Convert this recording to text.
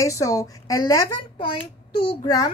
So, 11.2 grams.